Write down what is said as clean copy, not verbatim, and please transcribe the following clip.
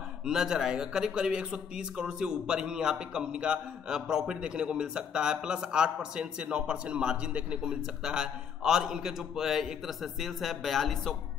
नजर आएगा। करीब करीब 130 करोड़ से ऊपर ही यहाँ पे कंपनी का प्रॉफिट देखने को मिल सकता है, प्लस 8% से 9% मार्जिन देखने को मिल सकता है। और इनके जो एक तरह से सेल्स है 4200।